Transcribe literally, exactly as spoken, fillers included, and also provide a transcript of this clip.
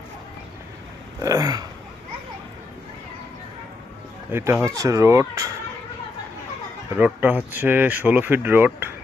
এটা হচ্ছে রোড, রোডটা হচ্ছে ষোলো ফিট রোড।